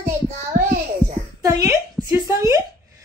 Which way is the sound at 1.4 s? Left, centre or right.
Centre.